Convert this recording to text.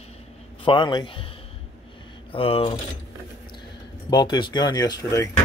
Finally, bought this gun yesterday.